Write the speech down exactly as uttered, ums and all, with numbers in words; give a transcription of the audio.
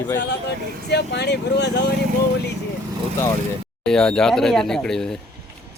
ભાઈ. છે, પાણી ભરવા જવાની બહુ ઓલી છે. ઉતાવળ છે. આ જાત્રાથી નીકળી છે.